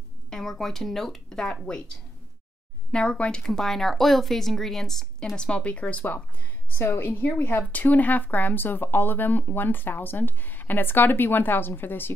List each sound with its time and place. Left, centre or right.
0.3 s speech: centre
2.9 s speech: centre
6.7 s speech: left